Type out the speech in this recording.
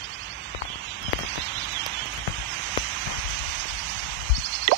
(no speech)